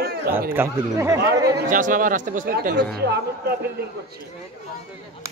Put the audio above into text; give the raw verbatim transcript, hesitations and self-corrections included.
আর কাউকে দেবো না। যাওয়ার সময় আবার রাস্তায় বসবে।